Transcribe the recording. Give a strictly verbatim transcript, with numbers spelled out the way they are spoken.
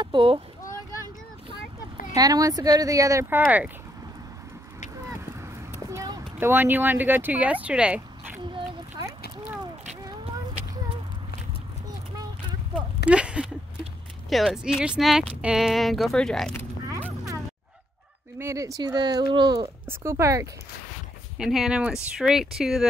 Apple. Well, we're going to the park up there. Hannah wants to go to the other park. No. The one you wanted to go to yesterday. Can you go to the park? No, I want to eat my apple. Okay, let's eat your snack and go for a drive. I don't have. We made it to the little school park, and Hannah went straight to the